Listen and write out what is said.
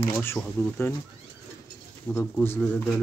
وقش وهيبيضوا تاني. وده الجوز ده.